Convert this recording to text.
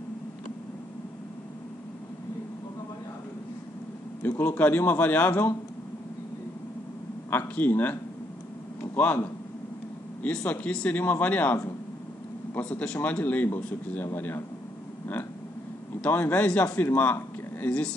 Eu colocaria uma variável aqui, né? Concorda? Isso aqui seria uma variável. Posso até chamar de label se eu quiser a variável, né? Então, ao invés de afirmar que existe